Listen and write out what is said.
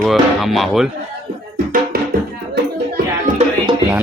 हा माहोल. लहान.